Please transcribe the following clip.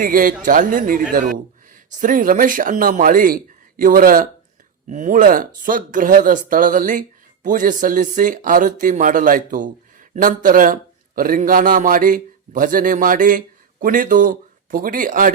ಗೆ ಚಾಲನೆ ನೀಡಿದರು. ಶ್ರೀ ರಮೇಶ್ ಅಣ್ಣ ಮಾಳಿ ಇವರ ಮೂಲ ಸ್ವಗೃಹದ ಸ್ಥಳದಲ್ಲಿ ಪೂಜೆ ಸಲ್ಲಿಸಿ ಆರತಿ ಮಾಡಲಾಯಿತು. ನಂತರ ರಿಂಗಾಣ ಮಾಡಿ, ಭಜನೆ ಮಾಡಿ, ಕುಣಿದು ಪುಗುಡಿ ಆಡಿ.